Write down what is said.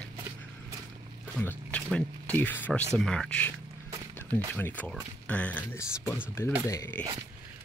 On the 21st of March 2024, and this was a bit of a day.